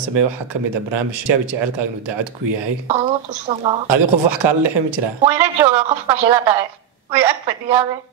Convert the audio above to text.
Sameeye waxaa ka mid ah barnaamij jaabi jecelkaaga inuu daacad ku yahay. Adi qof wax kaala lexi ma jiraa? Wayla joogaa qofka xila dhacay. Way ag fadhiyaabe.